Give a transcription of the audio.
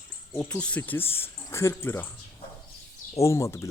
38 40 lira. Olmadı bile.